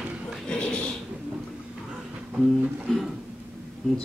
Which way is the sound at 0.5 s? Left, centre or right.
Centre.